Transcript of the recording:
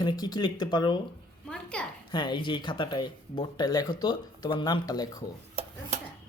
এখানে কি কি লিখতে পারো? মার্কার। হ্যাঁ, এই যে এই খাতাটায়, বোর্ডটায় লেখো তো, তোমার নামটা লেখো। আচ্ছা।